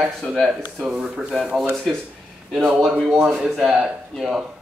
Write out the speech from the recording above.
So that it still represent all this, because you know what we want is that, you know,